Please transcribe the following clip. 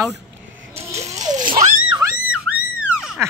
Out.